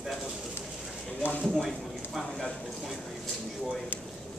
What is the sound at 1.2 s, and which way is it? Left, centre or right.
Speech, left.